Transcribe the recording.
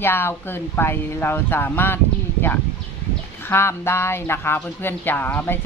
ยาวเกินไปเราสามารถที่จะ ข้ามได้นะคะเพื่อนๆจ๋าไม่